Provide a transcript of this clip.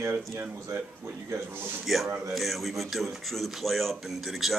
At the end, was that what you guys were looking for out of that? Yeah, we drew the play up and did exactly.